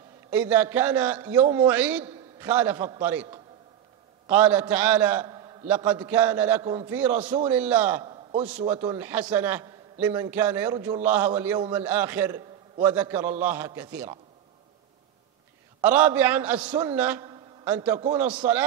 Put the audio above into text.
إذا كان يوم عيد خالف الطريق. قال تعالى: لقد كان لكم في رسول الله أسوة حسنة لمن كان يرجو الله واليوم الآخر وذكر الله كثيرا. رابعا، السنة أن تكون الصلاة.